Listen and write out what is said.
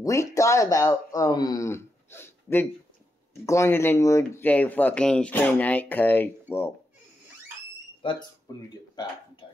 We thought about going to Linwood, say fucking spend the night, cause, well. That's when we get back from Texas.